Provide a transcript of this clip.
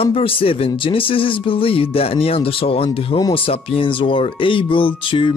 Number 7. Geneticists believe that Neanderthal and Homo sapiens were able to